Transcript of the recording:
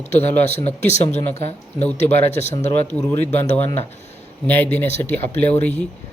मुक्त झालो असं नक्कीच समजू नका. 9 ते 12च्या संदर्भात उर्वरित बांधवांना न्याय देण्यासाठी आपल्यावरही.